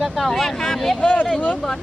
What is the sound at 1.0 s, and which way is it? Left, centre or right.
Speech, left.